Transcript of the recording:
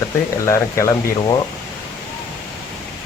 அடுத்து எல்லோரும் கிளம்பிடுவோம்.